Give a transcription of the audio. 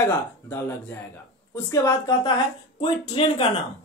The लग जाएगा। उसके बाद कहता है कोई ट्रेन का नाम।